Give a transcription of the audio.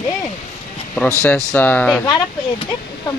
Proses